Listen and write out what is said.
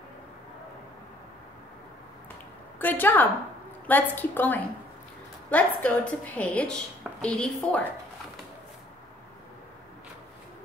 Good job. Let's keep going. Let's go to page 84.